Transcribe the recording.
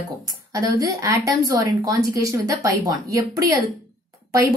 இருக்கும். அதாவது atoms are in conjugation with pi bond. எப்படி அது பை?